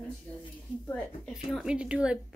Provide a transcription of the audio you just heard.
But if you want me to do like